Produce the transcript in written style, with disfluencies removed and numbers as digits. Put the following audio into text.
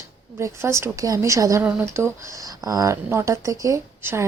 breakfast ওকে আমি সাধারণত 9টা থেকে সাড়ে